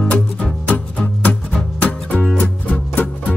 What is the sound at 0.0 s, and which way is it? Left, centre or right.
Music, left.